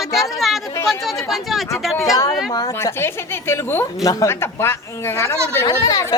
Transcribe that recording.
తెలుగు రాదు, కొంచెం వచ్చి కొంచెం వచ్చి. చేసేది తెలుగు అంత అనకూడదు.